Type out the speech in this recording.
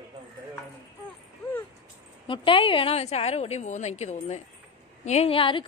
മുട്ടായി വേണമെന്ന് വെച്ചാൽ ആരും ഓടിയും പോകുന്ന എനിക്ക് തോന്നുന്നു. ഞാൻ ആരും.